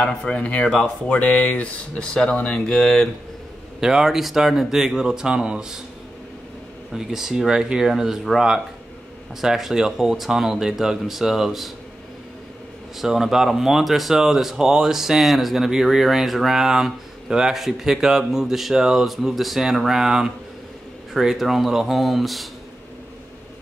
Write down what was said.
Got them for in here about 4 days. They're settling in good. They're already starting to dig little tunnels. You can see right here under this rock, that's actually a whole tunnel they dug themselves. So in about a month or so, all this sand is going to be rearranged around. They'll actually pick up, move the shells, move the sand around, create their own little homes.